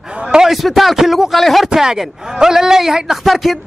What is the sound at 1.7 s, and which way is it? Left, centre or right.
A man's voice, centre.